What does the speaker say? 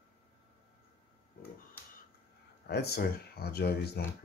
Alright, so our drive is now.